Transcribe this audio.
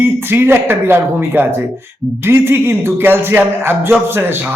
D3-র একটা বিরাট ভূমিকা আছে। D3 কিন্তু ক্যালসিয়াম অ্যাবজর্পশনে।